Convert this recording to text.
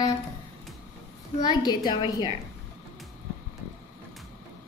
Plug it over here.